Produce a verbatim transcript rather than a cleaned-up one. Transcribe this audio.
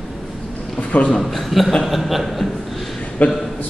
Of course not. But.